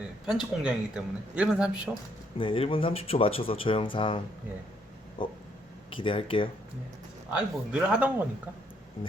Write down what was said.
편집 공장이기 때문에 1분 30초? 네, 1분 30초 맞춰서 저 영상 예. 기대할게요. 아니 뭐 늘 하던 거니까. 네.